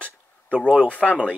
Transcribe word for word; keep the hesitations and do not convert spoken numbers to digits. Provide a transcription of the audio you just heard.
the royal family.